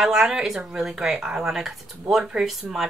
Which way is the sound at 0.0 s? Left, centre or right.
Centre.